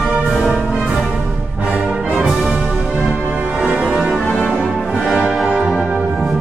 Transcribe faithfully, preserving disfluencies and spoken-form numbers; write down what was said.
(no speech)